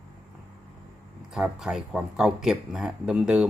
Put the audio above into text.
คราบไข่ความเก่าเก็บนะฮะเดิมๆ